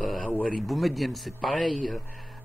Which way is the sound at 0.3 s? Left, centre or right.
Left.